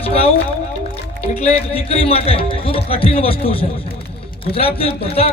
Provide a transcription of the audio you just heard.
ગાવું એટલે એક દીકરી માટે ખૂબ કઠિન વસ્તુ છે. ગુજરાતની બધા.